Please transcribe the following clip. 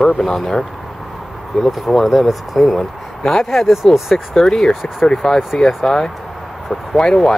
Suburban on there. If you're looking for one of them, it's a clean one. Now, I've had this little 630 or 635 CSI for quite a while.